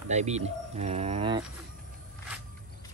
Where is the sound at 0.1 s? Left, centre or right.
Centre.